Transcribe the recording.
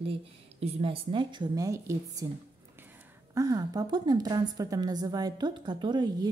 Üzməsinə kömək etsin. Ага, попутным транспортом называют тот, который